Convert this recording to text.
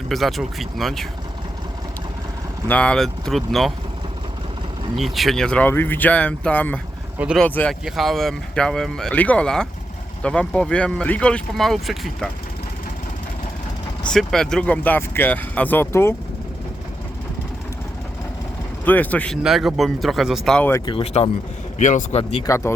By zaczął kwitnąć. No ale trudno. Nic się nie zrobi. Widziałem tam po drodze, jak jechałem, widziałem Ligola. To wam powiem, Ligol już pomału przekwita. Sypę drugą dawkę azotu. Tu jest coś innego, bo mi trochę zostało jakiegoś tam wieloskładnika, to